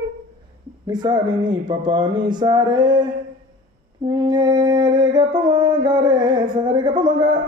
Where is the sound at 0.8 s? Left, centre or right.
Centre.